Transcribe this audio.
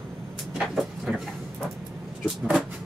Just.